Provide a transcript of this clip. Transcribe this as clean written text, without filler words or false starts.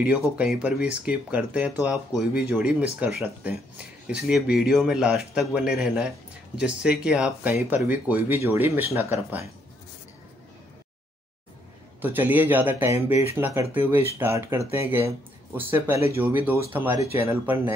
Video को कहीं पर भी स्किप करते हैं तो आप कोई भी जोड़ी मिस कर सकते हैं, इसलिए वीडियो में लास्ट तक बने रहना है, जिससे कि आप कहीं पर भी कोई भी जोड़ी मिस ना कर पाएँ। तो चलिए ज़्यादा टाइम वेस्ट ना करते हुए स्टार्ट करते हैं गेम। उससे पहले जो भी दोस्त हमारे चैनल पर नए